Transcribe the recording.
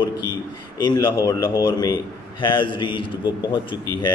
की, इन लाहौर, लाहौर में, has reached, वो पहुंच चुकी है।